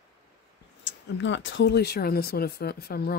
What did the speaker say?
I'm not totally sure on this one if I'm wrong.